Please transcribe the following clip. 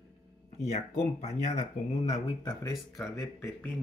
Y acompañada con una agüita fresca de pepino.